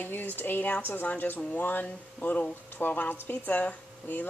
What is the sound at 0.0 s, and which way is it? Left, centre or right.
A woman's voice, left.